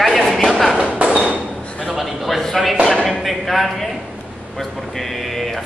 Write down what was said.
Callas, idiota. Bueno, panito. Pues está bien que la gente cague, pues porque.